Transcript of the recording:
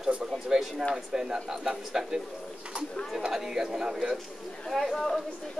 Talk about conservation now and explain that perspective. So if either of you guys want to have a go. Alright, well, obviously.